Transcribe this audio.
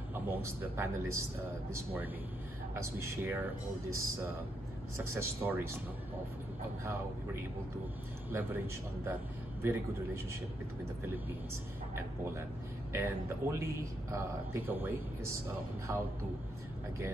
Amongst the panelists this morning as we share all these success stories, no, on how we were able to leverage on that very good relationship between the Philippines and Poland. And the only takeaway is on how to, again,